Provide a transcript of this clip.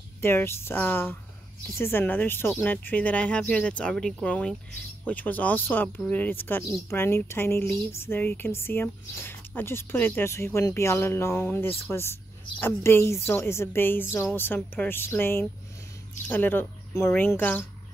There's this is another soapnut tree that I have here that's already growing, which was also uprooted. It's got brand new tiny leaves there. You can see them. I just put it there so he wouldn't be all alone. This was a basil, is a basil, some purslane, a little moringa.